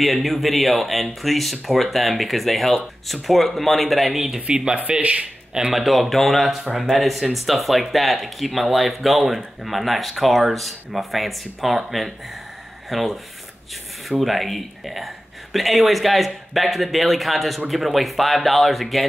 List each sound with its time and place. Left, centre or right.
0.0 s speech: centre
4.9 s speech: right
5.7 s speech: centre
14.2 s speech: centre